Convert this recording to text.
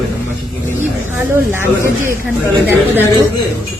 কি ভালো লাগছে যে এখান থেকে, দেখো দেখো।